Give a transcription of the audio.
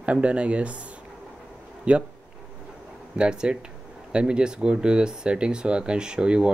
I'm done, I guess. Yep, that's it. Let me just go to the settings so I can show you what.